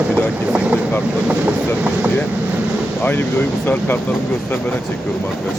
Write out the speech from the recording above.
Bir daha kesinlikle kartlarınızı göstermeyin diye. Aynı videoyu bu sefer kartlarımı göstermeden çekiyorum arkadaşlar.